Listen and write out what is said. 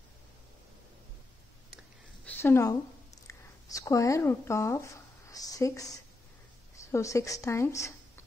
So now square root of 6, so 6 times.